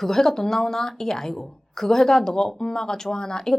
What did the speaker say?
그거 해가 돈 나오나? 이게 아니고, 그거 해가 너가 엄마가 좋아하나? 이거.